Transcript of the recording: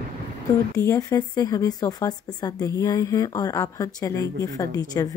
तो DFS से हमें सोफ़ास पसंद नहीं आए हैं और अब हम चलेंगे फर्नीचर।